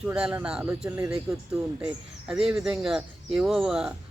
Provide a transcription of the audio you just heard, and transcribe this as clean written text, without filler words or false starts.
చూడాలన్న ఆలోచనలు రేకెత్తుతూ ఉంటాయి. అదేవిధంగా యెహోవా.